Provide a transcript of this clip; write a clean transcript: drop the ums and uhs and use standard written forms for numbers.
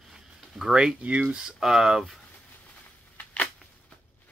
Great use of